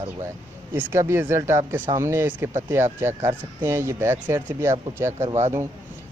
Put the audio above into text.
हुआ है। इसका भी रिज़ल्ट आपके सामने है, इसके पत्ते आप चेक कर सकते हैं। ये बैक साइड से भी आपको चेक करवा दूँ।